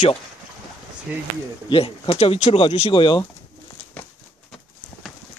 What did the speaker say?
예, 각자 위치로 가주시고요.